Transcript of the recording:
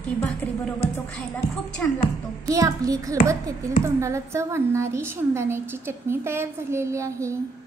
की भाकरीबरोबर तो खायला खूप छान लागतो. ही आपली खलबत्त्यातील तोंडाला चव आणणारी शेंगदाण्याची चटणी तयार झालेली आहे.